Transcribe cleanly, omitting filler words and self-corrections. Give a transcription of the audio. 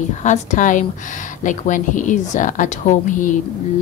Has time, like when he is at home, he